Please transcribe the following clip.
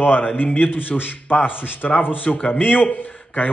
Limita os seus passos, trava o seu caminho, caiam.